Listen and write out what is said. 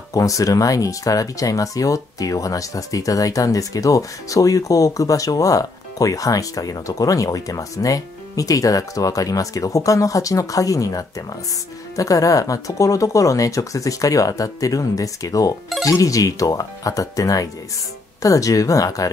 発根する前に干からびちゃいますよっていうお話させていただいたんですけど、そういうこう置く場所は、こういう半日陰のところに置いてますね。見ていただくとわかりますけど、他の鉢の影になってます。だから、ところどころね、直接光は当たってるんですけど、じりじりとは当たってないです。ただ十分明る